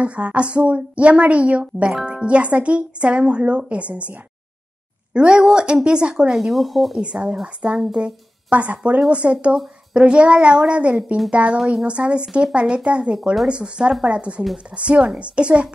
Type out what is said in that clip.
Naranja, azul y amarillo, verde. Y hasta aquí sabemos lo esencial. Luego empiezas con el dibujo y sabes bastante, pasas por el boceto, pero llega la hora del pintado y no sabes qué paletas de colores usar para tus ilustraciones. Eso es.